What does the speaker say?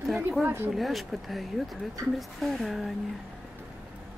Такой гуляш подают в этом ресторане.